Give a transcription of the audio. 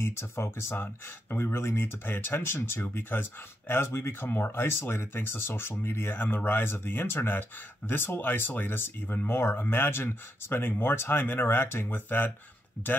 Need to focus on and we really need to pay attention to, because as we become more isolated thanks to social media and the rise of the internet, this will isolate us even more. Imagine spending more time interacting with that dead